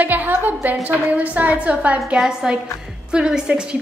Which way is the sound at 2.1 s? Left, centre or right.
Centre.